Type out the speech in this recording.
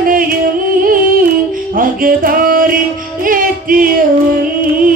അകതാരിൽ ഏറ്റിയവൻ.